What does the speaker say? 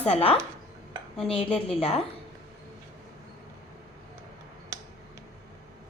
ಮಸಾಲ ನಾನು ಹೇಳಿರಲಿಲ್ಲ.